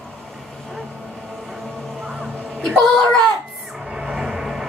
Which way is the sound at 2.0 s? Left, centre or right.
Centre.